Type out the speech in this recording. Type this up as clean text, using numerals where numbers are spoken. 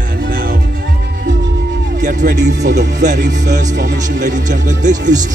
And now, get ready for the very first formation, ladies and gentlemen. This is